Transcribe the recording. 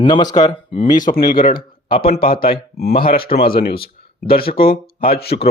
नमस्कार, मी स्वप्नील गरड. आपण पाहताय महाराष्ट्र माझा न्यूज. दर्शको, आज शुक्रवार.